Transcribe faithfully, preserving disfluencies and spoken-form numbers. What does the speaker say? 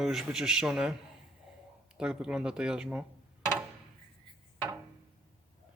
Już wyczyszczone. Tak wygląda to jarzmo.